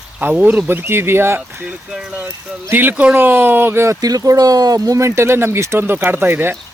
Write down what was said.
ಆ ಊರು ಬದುಕಿದೆಯಾ ತಿಳ್ಕೊಳ್ಳೋ ಮೂಮೆಂಟಲ್ಲೇ ನಮ್ಗೆ ಇಷ್ಟೊಂದು ಕಾಡ್ತಾ ಇದೆ.